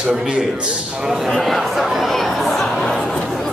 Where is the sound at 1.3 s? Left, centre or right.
Centre.